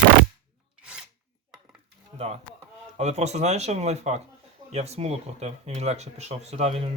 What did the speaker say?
Да. Але просто знаєш, що він лайфхак? Я в смолу крутив, і він легше пішов. Сюди він.